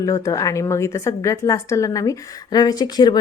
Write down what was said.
होतं. आणि मग इथं सगळ्यात लास्टला ना मी रव्याची खीर.